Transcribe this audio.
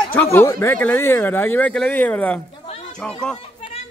Choco. Uy, ve que le dije, ¿verdad? Aquí ve que le dije, ¿verdad? Choco.